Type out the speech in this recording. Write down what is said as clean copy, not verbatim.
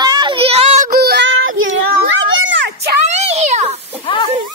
आ गया, आ गया, आ गया।